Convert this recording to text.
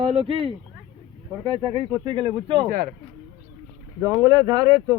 হলো কি, সরকারি চাকরি করতে গেলে বুঝছো, স্যার। জঙ্গলের ধারে।